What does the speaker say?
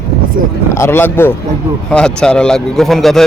আরো লাগবো? আচ্ছা, আরো লাগবে। গোপন কথা।